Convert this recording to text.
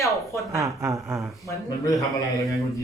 ยวคน อ่าอ่าอ่า เหมือน มันไม่ได้ทำอะไรเลยไงคุณ